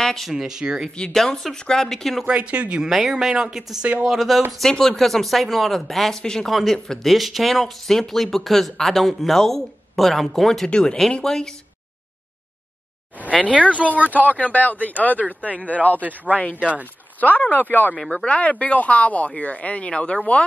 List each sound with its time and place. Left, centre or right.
0.0 s speech: centre
0.3 s speech: centre
1.1 s speech: centre
2.2 s speech: right
2.8 s speech: centre
10.7 s speech: centre
13.5 s speech: right
14.3 s speech: left
16.0 s speech: right
16.8 s speech: left
18.1 s speech: left